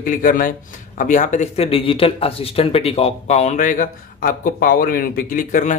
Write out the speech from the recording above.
Click करना है। अब यहाँ पे देखते हैं डिजिटल असिस्टेंट पे टिक आपका ऑन रहेगा, आपको पावर मेनू पे क्लिक करना है।